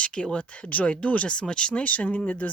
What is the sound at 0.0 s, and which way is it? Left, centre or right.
Speech, left.